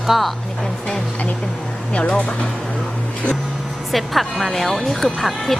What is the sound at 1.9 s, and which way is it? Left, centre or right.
Speech, left.